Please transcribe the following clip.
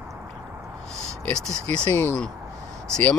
Este que dicen, se llama.